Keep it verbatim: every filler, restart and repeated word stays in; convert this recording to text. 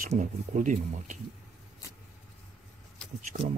しくない？これ、これでいいの？巻き。こっちから。